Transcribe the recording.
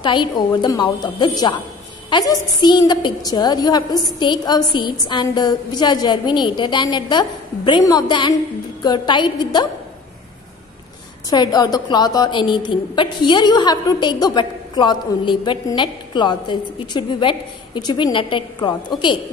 Tied over the mouth of the jar. As you see in the picture, you have to take our seeds and which are germinated and at the brim of the end tied with the thread or the cloth or anything. But here you have to take the wet cloth only, wet net cloth. It should be wet, it should be netted cloth. Okay.